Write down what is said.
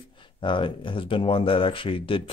Has been one that actually did